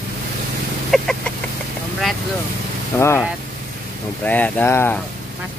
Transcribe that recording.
Kompret lo. Oh. Kompret dah. Mas.